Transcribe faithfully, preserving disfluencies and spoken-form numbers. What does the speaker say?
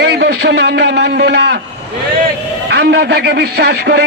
এই বৈষম্য আমরা মানব না। আমরা তাকে বিশ্বাস করি।